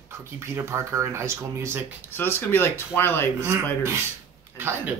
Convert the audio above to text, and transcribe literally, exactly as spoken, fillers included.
Quirky Peter Parker in High School Music. So this is gonna be like Twilight with spiders. Kind of.